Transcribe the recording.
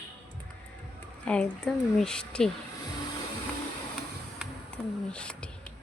একদম মিষ্টি, একদম মিষ্টি।